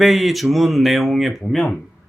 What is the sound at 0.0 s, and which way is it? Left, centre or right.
Speech, centre.